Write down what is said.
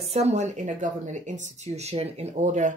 Someone in a government institution in order.